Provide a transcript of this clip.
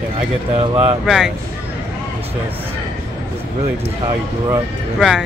I get that a lot. Right. It's just really just how you grew up. Really. Right.